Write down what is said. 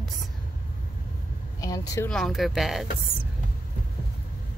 And two longer beds.